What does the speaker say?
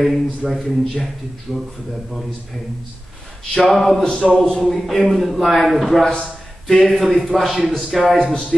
Veins like an injected drug for their body's pains. Sharp on the soles from the imminent line of grass, fearfully flashing the skies.